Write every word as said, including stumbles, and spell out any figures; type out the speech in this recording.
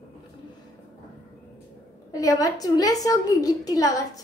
আমার চুলের সঙ্গে গিট্টি লাগাচ্ছে।